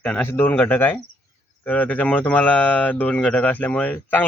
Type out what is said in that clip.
असे दोन घटक आहे. तर त्याच्यामुळे तुम्हाला दोन घटक असल्यामुळे चांगलं.